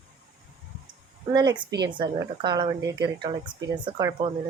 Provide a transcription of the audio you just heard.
നല്ല എക്സ്പീരിയൻസ് ആയിരുന്നു കേട്ടോ. കാളവണ്ടിയിൽ കയറിയിട്ടുള്ള എക്സ്പീരിയൻസ് കുഴപ്പമൊന്നുമില്ല.